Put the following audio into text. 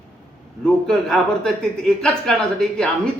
लोक घाबरतात ते एकाच कारणासाठी की आम्ही.